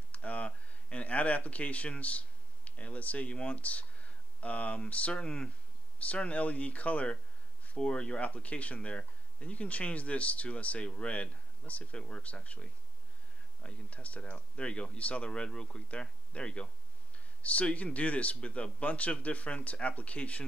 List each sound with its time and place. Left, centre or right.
0.1 s a sound: left
0.8 s speech: left
15.3 s speech: left